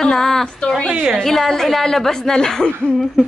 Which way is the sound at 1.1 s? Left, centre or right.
Centre.